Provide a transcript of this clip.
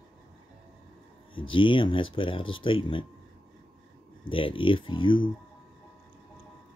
GM has put out a statement that if you